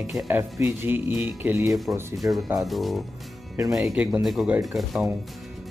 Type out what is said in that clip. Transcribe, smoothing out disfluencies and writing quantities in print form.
कि FPGEE के लिए प्रोसीजर बता दो। फिर मैं एक एक बंदे को गाइड करता हूँ।